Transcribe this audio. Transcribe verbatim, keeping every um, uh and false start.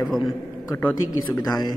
एवं कटौती की सुविधाएं।